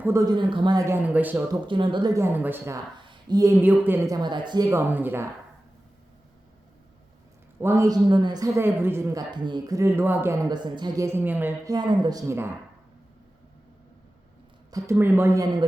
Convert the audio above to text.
포도주는 거만하게 하는 것이요 독주는 떠들게 하는 것이라. 이에 미혹되는 자마다 지혜가 없느니라. 왕의 진노는 사자의 부르짖음 같으니 그를 노하게 하는 것은 자기의 생명을 해하는 것이니라. 다툼을 멀리하는.